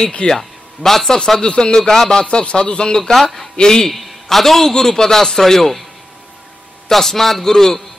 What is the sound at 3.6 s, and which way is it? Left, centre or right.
Speech, left.